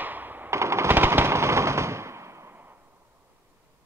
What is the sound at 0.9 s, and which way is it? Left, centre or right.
Machine gun, right.